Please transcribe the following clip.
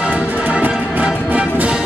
(no speech)